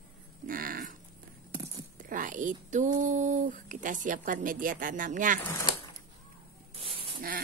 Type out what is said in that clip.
Nah, setelah itu kita siapkan media tanamnya. Nah,